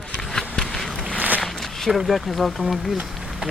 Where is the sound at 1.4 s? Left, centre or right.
Centre.